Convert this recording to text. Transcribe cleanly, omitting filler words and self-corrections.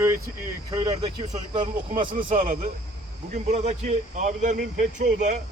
Köylerdeki çocukların okumasını sağladı. Bugün buradaki abilerimin pek çoğu da